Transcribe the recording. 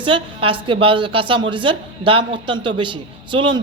আজকে কাঁচামরিচের দাম অত্যন্ত বেশি। চলুন।